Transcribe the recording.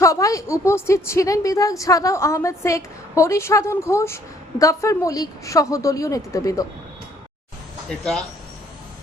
সভায় উপস্থিত ছিলেন বিধায়ক ছাড়াও আহমেদ শেখ, হরিসাধন ঘোষ, গাফফার মল্লিক সহ দলীয় নেতৃত্ববৃন্দ। এটা।